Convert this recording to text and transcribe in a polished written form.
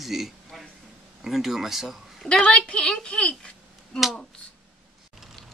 Easy. I'm gonna do it myself. They're like pancake molds.